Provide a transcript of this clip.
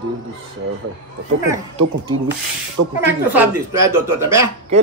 Deus do céu, velho. Eu tô contigo, viu? Tô contigo. Como é que tu sabe disso? Tu é doutor também?